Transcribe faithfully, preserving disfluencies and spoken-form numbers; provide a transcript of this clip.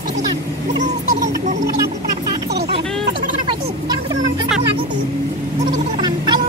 Gusto mo steady lang yung takbo, hindi mo na kailangan tumapak sa accelerator. So, stable ka ng forty. Pero kung gusto mo ma'am, ang takbo ma'am, eighty, pipindutin mo ito ma'am. Para yung